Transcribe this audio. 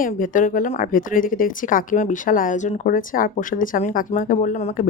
ভেতরে গেলাম, আর ভেতরে এদিকে দেখছি কাকিমা বিশাল আয়োজন করেছে আর প্রসাদ দিচ্ছে। আমি কাকিমাকে বললাম আমাকে।